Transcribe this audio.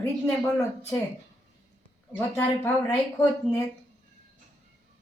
Reasonable જ છે, વધારે ભાવ રાખ્યો જ ને.